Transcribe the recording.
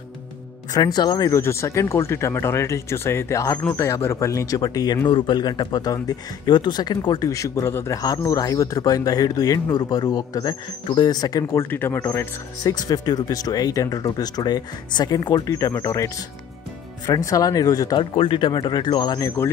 Friends, అలానే ఈరోజు second quality tomato రేట్లు చూసే అయితే 650 రూపాయల నుంచి బట్టి 800 రూపాయలు గంట పోతా ఉంది. ಇವತ್ತು ಸೆಕೆಂಡ್ ಕ್ವಾಲಿಟಿ ವಿಷಯಕ್ಕೆ ಬರೋದಾದರೆ 650 ರೂಪಾಯಿಂದ ಹಿಡಿದು 800 ರೂಪಾಯಿ ಹೋಗ್ತದೆ. Today second quality tomato rates 650 rupees to 800 rupees today second quality tomato rates. Friends, అలానే ఈరోజు third quality tomato రేట్లు అలానే గోల్డ్.